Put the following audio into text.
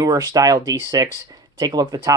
Newer style D6. Take a look at the top.